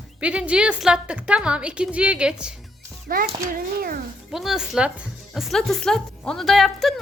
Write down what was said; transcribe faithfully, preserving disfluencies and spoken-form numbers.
Birinciyi ıslattık, tamam. İkinciye geç. Bak, görünüyor. Bunu ıslat. Islat ıslat. Onu da yaptın.